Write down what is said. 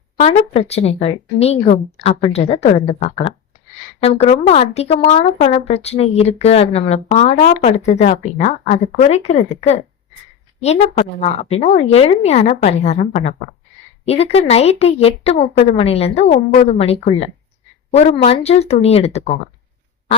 பண பிரச்சனைகள் நீங்கும் அப்படின்றத தொடர்ந்து பார்க்கலாம். நமக்கு ரொம்ப அதிகமான பண பிரச்சனை இருக்கு, அது நம்மளை பாடாப்படுத்துது அப்படின்னா அதை குறைக்கிறதுக்கு என்ன பண்ணலாம் அப்படின்னா ஒரு எளிமையான பரிகாரம் பண்ண போறோம். இதுக்கு நைட்டு 8:30 மணிலேருந்து 9 மணிக்குள்ள ஒரு மஞ்சள் துணி எடுத்துக்கோங்க.